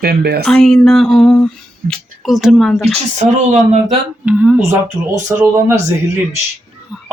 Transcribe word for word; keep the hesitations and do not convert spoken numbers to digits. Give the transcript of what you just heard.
Bembeyaz. Aynen o. Kultur mantar. İçi sarı olanlardan Hı hı. uzak durun. O sarı olanlar zehirliymiş.